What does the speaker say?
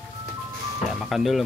Ya, makan dulu.